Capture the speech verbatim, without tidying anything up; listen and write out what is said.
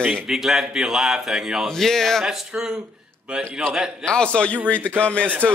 Be, be glad to be alive thing, you know. Yeah. That, that's true, but you know that, that Also, you read the comments too.